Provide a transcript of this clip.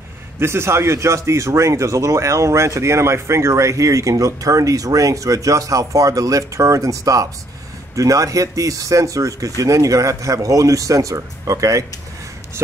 This is how you adjust these rings. There's a little Allen wrench at the end of my finger right here. You can turn these rings to adjust how far the lift turns and stops. Do not hit these sensors because then you're going to have to have a whole new sensor, okay?